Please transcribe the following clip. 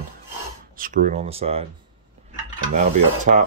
Screw it on the side, and that'll be up top.